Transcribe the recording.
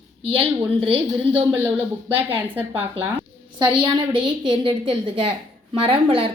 இயல் 1 விருந்தோம்பலில் உள்ள book back answer பார்க்கலாம். சரியான விடையை தேர்ந்தெடுத்து எழுதுக. மரம் வளர்.